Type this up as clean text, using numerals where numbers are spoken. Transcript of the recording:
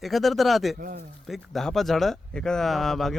एखादं तर राहते. एक 10-5 झाडं एका बागे.